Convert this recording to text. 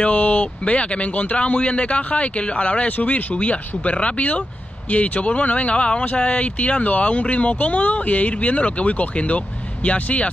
Pero veía que me encontraba muy bien de caja y que a la hora de subir subía súper rápido. Y he dicho, pues bueno, venga, va, vamos a ir tirando a un ritmo cómodo y a ir viendo lo que voy cogiendo. Y así.